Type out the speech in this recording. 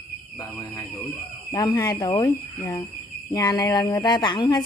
32 tuổi. 32 tuổi. Dạ. Nhà này là người ta tặng hết.